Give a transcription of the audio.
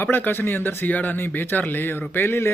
આપણા કચ્છની અંદર શિયાળાની બે ચાર લેયરો. પહેલી.